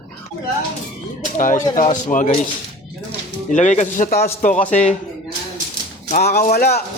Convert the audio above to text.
Tayo sa taas, mga guys. Ilagay kasi sa taas to kasi nakakawala.